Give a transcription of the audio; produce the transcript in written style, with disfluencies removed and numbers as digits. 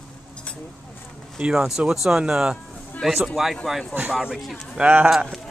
Ivan, so what's on? Best white wine for barbecue. Ah.